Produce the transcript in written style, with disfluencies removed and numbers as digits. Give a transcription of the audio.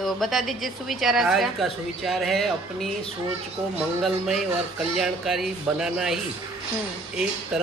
तो बता दीजिए सुविचार आज का। आज का सुविचार है, अपनी सोच को मंगलमय और कल्याणकारी बनाना ही एक तरह।